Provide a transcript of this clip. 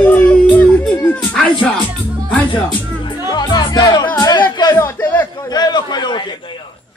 Aisha, Aisha. No, no, Stop. Coyote, Coyote.